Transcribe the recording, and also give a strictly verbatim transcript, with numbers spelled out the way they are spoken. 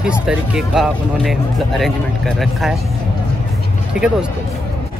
किस तरीके का उन्होंने मतलब अरेंजमेंट कर रखा है। ठीक है दोस्तों।